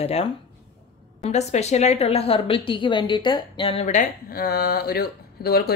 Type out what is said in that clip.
വരാം. നമ്മുടെ സ്പെഷ്യലായിട്ടുള്ള ഹെർബൽ ടീക്ക് വേണ്ടിയിട്ട് ഞാനിവിടെ ഒരു ഇതുപോലെ.